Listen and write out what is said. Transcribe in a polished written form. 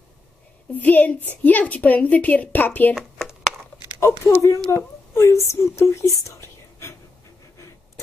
Więc ja ci powiem, wypier papier. Opowiem wam moją smutną historię.